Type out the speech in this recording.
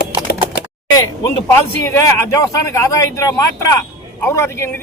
ಒಂದು ಪಾಲಿಸಿ ಇದೆ. ಆ ದೇವಸ್ಥಾನಕ್ಕೆ ಆದಾಯ ಇದ್ರೆ ಮಾತ್ರ ಅವರು ಅದಕ್ಕೆ ನಿಧಿ.